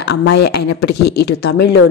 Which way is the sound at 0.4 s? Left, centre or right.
Left.